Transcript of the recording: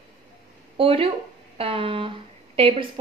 ഒരു table spoon.